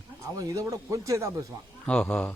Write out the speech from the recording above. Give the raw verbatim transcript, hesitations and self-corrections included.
அவன் இதை விட கொஞ்சம் தான் பேசுவான். ஓஹோ.